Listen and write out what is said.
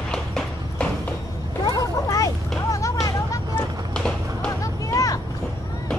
Góc này, góc này, góc kia. Góc kia.